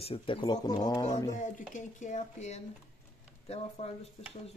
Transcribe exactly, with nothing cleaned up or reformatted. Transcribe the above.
Você até coloca o nome. É, de quem que é a pena. Então é uma forma das pessoas.